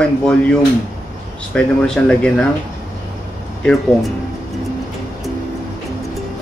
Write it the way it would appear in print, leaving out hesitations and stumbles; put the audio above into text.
And volume. So, pwede mo rin siyang lagyan ng earphone.